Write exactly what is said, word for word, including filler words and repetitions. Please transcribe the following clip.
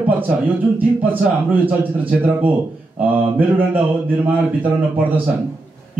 पक्ष, यो जुन तीन पक्ष हाम्रो यो चलचित्र क्षेत्रको मेरुदण्ड हो, निर्माण, वितरण र प्रदर्शन।